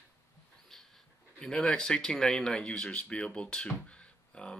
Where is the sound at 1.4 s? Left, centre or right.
Centre.